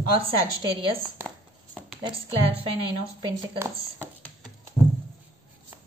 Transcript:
Or Sagittarius. Let's clarify Nine of Pentacles.